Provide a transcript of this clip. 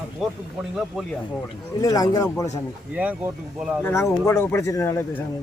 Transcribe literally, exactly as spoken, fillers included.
கோர்ட்டுக்கு போனீங்களா போலியா? இல்லை இல்லை, அங்கெல்லாம் போகல சாமி. ஏன் கோர்ட்டுக்கு போகல? இல்லை, நாங்கள் உங்கள்கிட்ட ஒப்படைச்சிட்டனால பேசாம.